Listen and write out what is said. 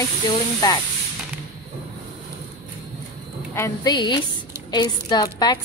Sealing bags. And this is the back.